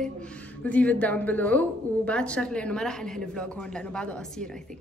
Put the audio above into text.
Leave it down below. وبعد شغله انه ما راح انهي ال vlog هون لأنه بعده قصير I think.